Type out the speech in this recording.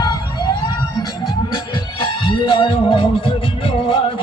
આયો અવસરિયો.